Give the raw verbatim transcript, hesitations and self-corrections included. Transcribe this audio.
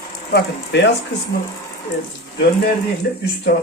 Bakın beyaz kısmı e, döndürdüğümde üst taraf.